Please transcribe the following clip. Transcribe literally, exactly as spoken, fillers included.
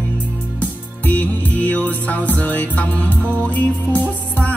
Tiếng yêu sao rời tầm mỗi phút xa.